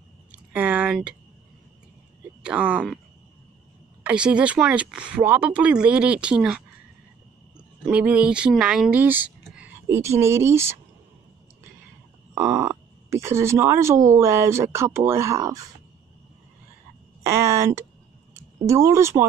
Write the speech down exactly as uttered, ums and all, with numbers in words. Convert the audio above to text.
And um, I see this one is probably late eighteen, maybe the eighteen nineties, eighteen eighties, uh, because it's not as old as a couple I have. And the oldest one.